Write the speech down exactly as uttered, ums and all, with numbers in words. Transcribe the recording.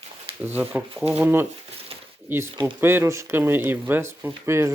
Запаковано і з пупирушками, і без пупирушок.